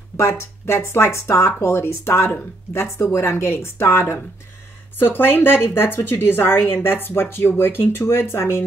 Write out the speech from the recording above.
But that's like star quality, stardom. That's the word I'm getting, stardom. So claim that if that's what you're desiring and that's what you're working towards.